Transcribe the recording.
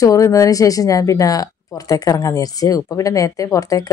ചോറ് തിന്നതിന് ശേഷം ഞാൻ പിന്നെ പുറത്തേക്ക് ഇറങ്ങാമെന്ന് വിചാരിച്ച്. ഉപ്പ പിന്നെ നേരത്തെ പുറത്തേക്ക്.